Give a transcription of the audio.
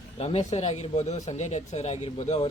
Ramesh sir ಆಗಿರ್ಬೋದು, Sanjay Dutt sir ಆಗಿರ್ಬೋದು, ಅವ್ರ.